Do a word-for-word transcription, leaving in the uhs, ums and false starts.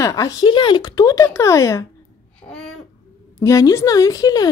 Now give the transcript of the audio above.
А Хиляль кто такая? Я не знаю Хиляль.